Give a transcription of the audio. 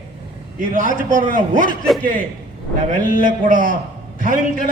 ಈ ರಾಜ್ಯಪಾಲರನ್ನ ಓಡಿಸ್ಲಿಕ್ಕೆ ನಾವೆಲ್ಲ ಕೂಡ ಕಂಕಣ.